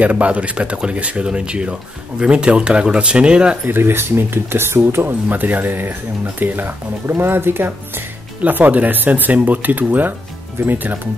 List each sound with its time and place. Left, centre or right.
0.0 s speech: right
3.6 s speech: right
5.3 s speech: right
8.4 s speech: right